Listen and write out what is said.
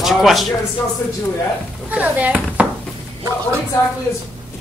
What's your question? This goes to Juliet. Hello there. What exactly is